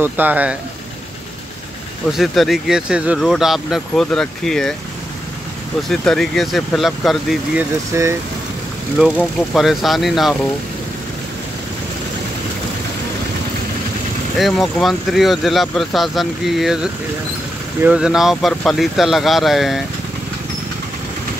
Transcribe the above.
होता है, उसी तरीके से जो रोड आपने खोद रखी है उसी तरीके से फिलअप कर दीजिए, जिससे लोगों को परेशानी ना हो। ये मुख्यमंत्री और जिला प्रशासन की ये योजनाओं पर पलीता लगा रहे हैं।